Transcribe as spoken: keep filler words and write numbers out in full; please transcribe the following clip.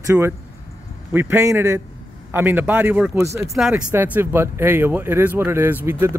To it. We painted it. I mean, the bodywork was, it's not extensive, but hey, it, it is what it is. We did the